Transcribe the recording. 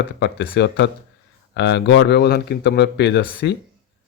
পারতেছি, অর্থাৎ গড় ব্যবধান কিন্তু আমরা পেয়ে যাচ্ছি।